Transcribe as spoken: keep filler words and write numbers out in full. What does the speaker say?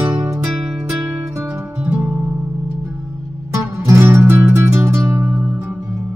(no speech)